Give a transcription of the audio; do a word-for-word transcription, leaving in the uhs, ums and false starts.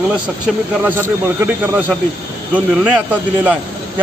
चांगलं सक्षमीकरणासाठी, बळकटीकरणासाठी जो निर्णय आता दिलेला आहे.